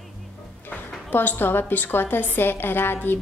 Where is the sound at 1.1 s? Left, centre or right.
Left.